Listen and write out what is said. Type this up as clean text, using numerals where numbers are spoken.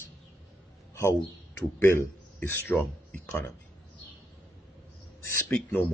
How to build a strong economy. Speak no more.